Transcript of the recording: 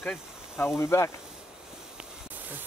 Okay, I will be back.